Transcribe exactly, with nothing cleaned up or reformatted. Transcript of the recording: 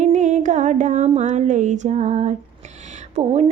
ને ગાડામાં લઈ જાય. પૂન.